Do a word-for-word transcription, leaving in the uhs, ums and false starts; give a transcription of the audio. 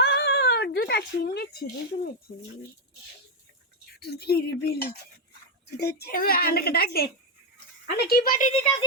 জুতা ছিঁড়ে ছিঁড়ে ফেলেছি। ছিঁড়ে ফেলেছে। আনাকে ডাক দে, আনা কি পার্টি দিতাছি।